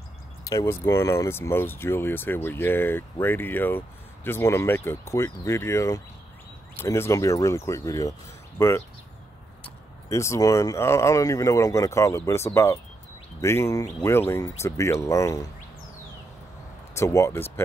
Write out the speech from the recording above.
Hey, what's going on? It's Most Julius here with YAG Radio. Just want to make a quick video, and it's going to be a really quick video, but this one, I don't even know what I'm going to call it, but it's about being willing to be alone to walk this path.